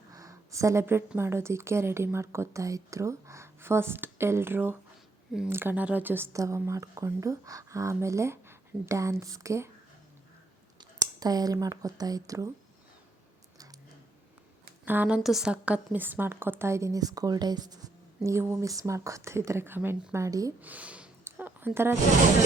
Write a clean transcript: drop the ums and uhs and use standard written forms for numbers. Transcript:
Celebrate ಮಾಡೋದಕ್ಕೆ ready ಮಾಡ್ಕೋತಾ ಇದ್ದರು. ಫಸ್ಟ್ ಎಲ್ಲರೂ ಗಣರಾಜ್ಯೋತ್ಸವ ಮಾಡಿಕೊಂಡು ಆಮೇಲೆ ಡ್ಯಾನ್ಸ್ಗೆ ತಯಾರಿ ಮಾಡ್ಕೋತಾ ಇದ್ದರು. ನಾನಂತೂ ಸಖತ್ ಮಿಸ್ ಮಾಡ್ಕೋತಾ ಇದ್ದೀನಿ ಸ್ಕೂಲ್ ಡೇಸ್. ನೀವು ಮಿಸ್ ಮಾಡ್ಕೋತಾ ಇದ್ದರೆ ಕಮೆಂಟ್ ಮಾಡಿ. ಒಂಥರ.